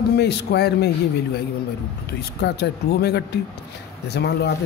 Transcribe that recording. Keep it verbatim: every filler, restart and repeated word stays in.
में स्क्वायर में ये वैल्यू आएगी one by root two. तो इसका चाहे to omega T, जैसे मान लो आप।